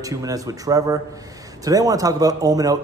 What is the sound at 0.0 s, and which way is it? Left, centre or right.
A man's voice, centre.